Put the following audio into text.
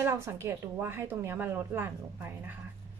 เราสังเกตดูว่าให้ตรงนี้มันลดหลั่นลงไปนะคะ